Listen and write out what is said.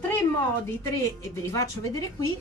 Tre modi, tre, e ve li faccio vedere qui.